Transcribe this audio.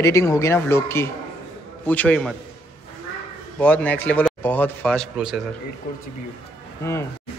Editing होगी ना vlog की, पूछो ही मत, बहुत नेक्स्ट लेवल, बहुत fast processor, 8 core CPU।